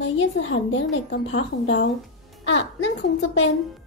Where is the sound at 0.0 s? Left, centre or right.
Left.